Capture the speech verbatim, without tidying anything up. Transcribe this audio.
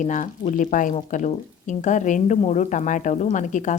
ఉల్లిపాయ ముక్కలు, ఇంకా రెండు మూడు టమాటోలు మనకి.